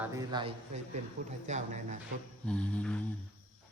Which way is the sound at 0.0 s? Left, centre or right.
Centre.